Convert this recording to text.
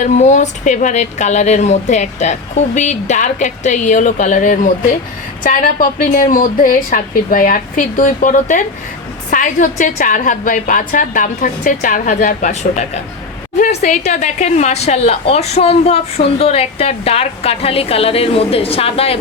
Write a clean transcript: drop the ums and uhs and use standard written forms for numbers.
Most favourite কালারের মধ্যে একটা খুবই ডার্ক একটা ইয়েলো কালারের মধ্যে চায়না পপলিনের মধ্যে 7 feet by 8 fit 2 পরতের, size হচ্ছে 4 হাত বাই 5 হাত, দাম থাকছে 4500 টাকা। এইটা দেখেন মাশাআল্লাহ অসম্ভব সুন্দর একটা ডার্ক কাঠালি কালারের মধ্যে সাদা।